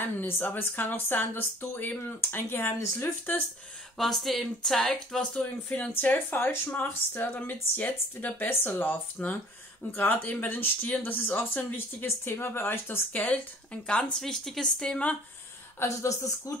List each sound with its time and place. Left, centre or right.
0.0 s speech: left
4.0 s speech: centre
5.7 s speech: left
12.3 s speech: left
13.1 s speech: left
14.2 s speech: centre
15.8 s speech: left